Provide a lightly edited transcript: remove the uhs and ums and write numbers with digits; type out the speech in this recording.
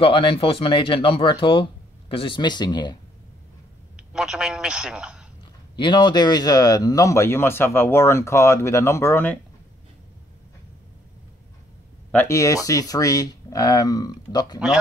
Got an enforcement agent number at all? Because it's missing here. What do you mean missing? You know there is a number. You must have a warrant card with a number on it. That EAC3 doc. No?